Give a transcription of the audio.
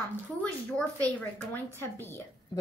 Who is your favorite going to be?